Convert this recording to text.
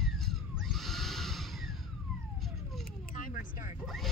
Timer start.